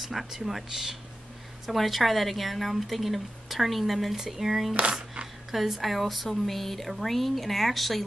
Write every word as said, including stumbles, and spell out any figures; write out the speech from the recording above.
It's not too much. So I'm gonna try that again. I'm thinking of turning them into earrings because I also made a ring, and I actually